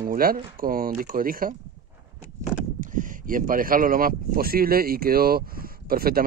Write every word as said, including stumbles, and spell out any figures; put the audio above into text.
Angular con disco de lija y emparejarlo lo más posible, y quedó perfectamente.